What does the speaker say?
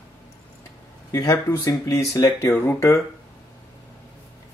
You have to simply select your router.